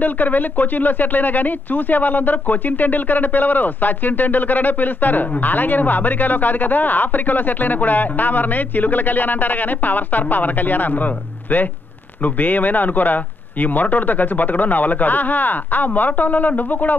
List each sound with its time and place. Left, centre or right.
0.0 s speech: left